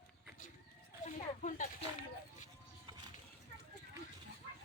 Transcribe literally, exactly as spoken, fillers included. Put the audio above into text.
ফোনটা।